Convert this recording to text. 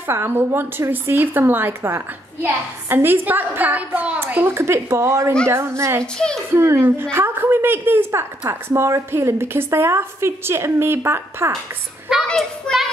Farm will want to receive them like that. Yes. And these backpacks, they look a bit boring, don't they? How can we make these backpacks more appealing? Because they are Fidget and Me backpacks. What if we